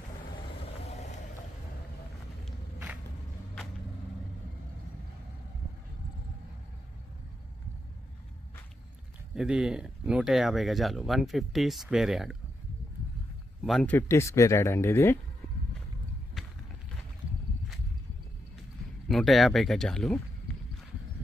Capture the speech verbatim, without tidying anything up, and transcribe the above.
ఇది నూట యాభై గజాలు, one fifty square yard, one fifty square yard అండి. ఇది నూట యాభై గజాలు.